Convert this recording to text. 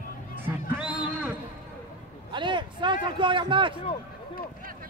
C'est quand vous voulez. Allez, centre encore, regarde Max.